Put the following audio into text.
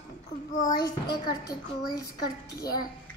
Balls नहीं करती, goals करती है।